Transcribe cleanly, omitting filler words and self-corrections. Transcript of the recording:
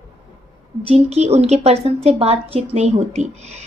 जिनकी उनके पर्सन से बातचीत नहीं होती।